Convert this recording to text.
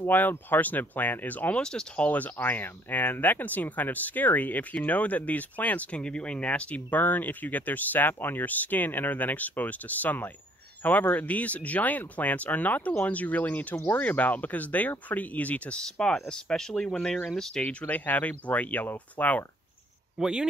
Wild parsnip plant is almost as tall as I am, and that can seem kind of scary if you know that these plants can give you a nasty burn if you get their sap on your skin and are then exposed to sunlight. However, these giant plants are not the ones you really need to worry about because they are pretty easy to spot, especially when they are in the stage where they have a bright yellow flower. What you